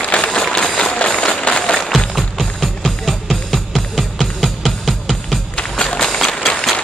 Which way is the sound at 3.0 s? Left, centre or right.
Centre.